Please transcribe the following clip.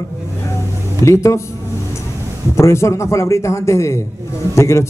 ¿Listos? Profesor, unas palabritas antes de que los